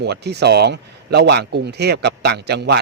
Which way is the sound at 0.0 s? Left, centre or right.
Right.